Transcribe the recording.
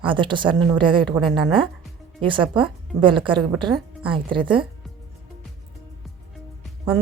ಆದಷ್ಟು ಸಣ್ಣ ನೂರ್ಯಾಗ ಇಟ್ಕೊಂಡೆ ನಾನು. ಈಗ ಸ್ವಲ್ಪ ಬೆಲ್ಲ ಕರಗಿಬಿಟ್ರೆ ಆಯ್ತು ರೀ ಇದು. ಒಂದು.